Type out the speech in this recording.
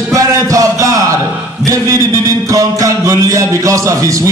Spirit of God. David didn't conquer Goliath because of his